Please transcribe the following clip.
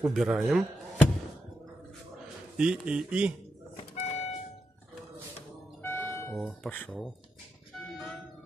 Убираем. И. О, пошел.